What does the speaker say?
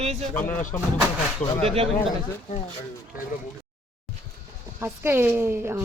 আপনারা সামনে দুপুরে কাজ করবেন। আজকে।